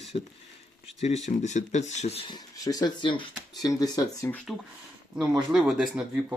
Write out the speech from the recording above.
4, 75, 67, 77 штук. Ну, можливо, десь на дві.